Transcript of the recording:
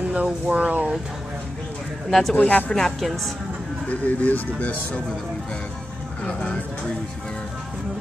In the world. And that's what we have for napkins. It is the best soba that we've had. I have to agree with you there.